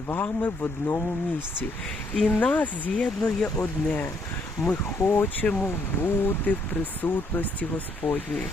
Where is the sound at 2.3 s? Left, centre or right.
Left.